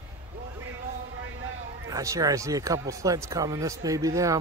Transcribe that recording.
Not sure. I see a couple sleds coming. This may be them.